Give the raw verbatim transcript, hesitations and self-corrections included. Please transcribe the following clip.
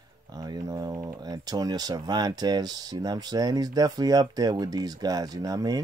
Uh, you know, Antonio Cervantes, you know what I'm saying? He's definitely up there with these guys, you know what I mean?